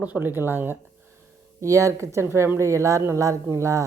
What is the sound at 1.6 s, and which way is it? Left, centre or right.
A woman's voice, right.